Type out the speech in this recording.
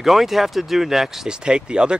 Going to have to do next is take the other